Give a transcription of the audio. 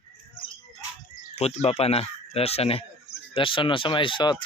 ભૂત બાપાના દર્શને. દર્શનનો સમય 100.